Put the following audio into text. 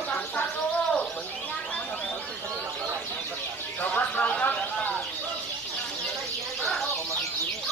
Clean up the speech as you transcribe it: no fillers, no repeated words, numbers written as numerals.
Satu. 12 berangkat.